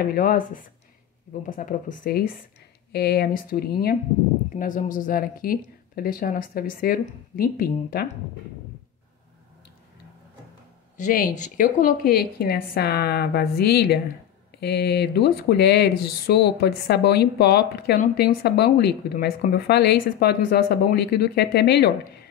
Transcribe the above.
Maravilhosas. Eu vou passar para vocês a misturinha que nós vamos usar aqui para deixar nosso travesseiro limpinho, tá? Gente, eu coloquei aqui nessa vasilha 2 colheres de sopa de sabão em pó, porque eu não tenho sabão líquido, mas como eu falei, vocês podem usar o sabão líquido, que é até melhor.